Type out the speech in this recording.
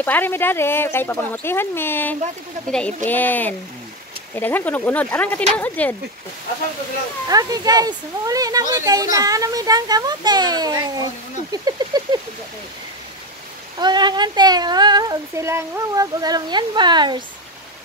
Pare mi dare kay papangutihan mi. Tidak ipin. Kay daghan kunog unod. Arang ka tinuod jud. Okay guys, muli na mi kay naa na mi dang kamote. Oh, ang ante, oh, og silang wawag og along yan bars.